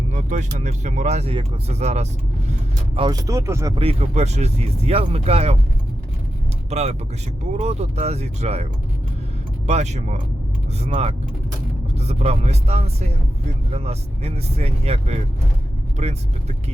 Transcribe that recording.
Ну точно не в цьому разі, як оце зараз. А ось тут уже приїхав перший з'їзд. Я вмикаю правий показчик повороту та з'їжджаю. Бачимо знак автозаправної станції. Він для нас не несе ніякої, в принципі, такий.